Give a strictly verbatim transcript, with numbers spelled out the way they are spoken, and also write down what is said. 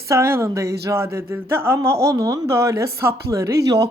Yılında icat edildi ama onun böyle sapları yok.